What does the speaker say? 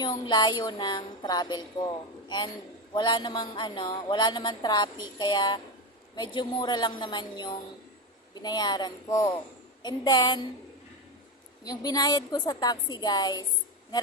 Yung layo ng travel ko. And wala namang traffic, kaya medyo mura lang naman yung binayaran ko. And then, yung binayad ko sa taxi, guys,